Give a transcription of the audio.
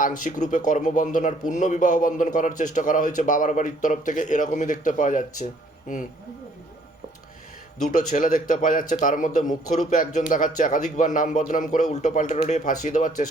আংশিক রূপে কর্মবন্ধন আর পূর্ণ বিবাহ বন্ধন করার চেষ্টা করা হয়েছে বাবার বাড়ির তরফ থেকে, এরকমই দেখতে পাওয়া যাচ্ছে। দুটো ছেলে দেখতে পাওয়া যাচ্ছে, তার মধ্যে মুখ্যরূপে একজন দেখাচ্ছে একাধিকবার নাম বদনাম করে উল্টো পাল্টা রড়িয়ে ফাঁসিয়ে দেওয়ার চেষ্টা।